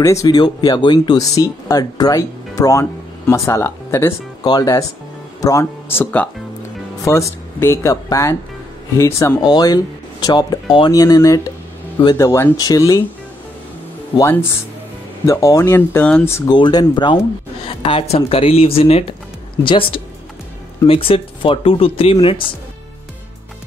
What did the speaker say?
Today's video we are going to see a dry prawn masala, that is called as prawn sukka. First take a pan, heat some oil, chopped onion in it with the one chili. Once the onion turns golden brown, add some curry leaves in it. Just mix it for 2 to 3 minutes.